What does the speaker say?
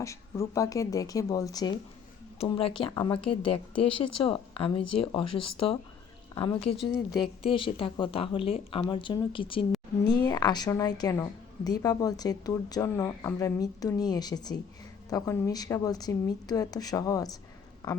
রূপাকে দেখে বলছে, তোমরা কি আমাকে দেখতে এসেছো? আমি যে অসুস্থ, আমাকে যদি দেখতে এসে থাকো তাহলে আমার জন্য কিছু নিয়ে আসো নাই কেন? দীপা বলছে, তোর জন্য আমরা মৃত্যু নিয়ে এসেছি। তখন মিশকা বলছে, মৃত্যু এত সহজ?